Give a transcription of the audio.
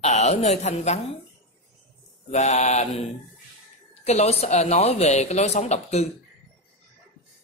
Ở nơi thanh vắng và cái lối nói về cái lối sống độc cư.